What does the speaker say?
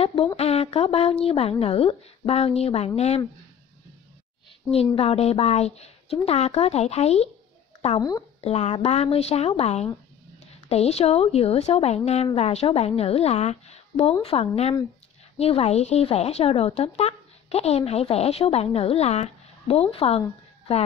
Lớp 4A có bao nhiêu bạn nữ, bao nhiêu bạn nam? Nhìn vào đề bài, chúng ta có thể thấy tổng là 36 bạn. Tỷ số giữa số bạn nam và số bạn nữ là 4/5. Như vậy khi vẽ sơ đồ tóm tắt, các em hãy vẽ số bạn nữ là 4 phần.